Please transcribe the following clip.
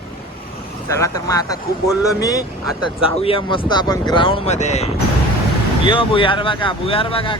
चला तर मग आता खूप बोललो मी, आता जाऊया मस्त आपण ग्राउंड मध्ये. यो भुयार बघा, भुयार बघा.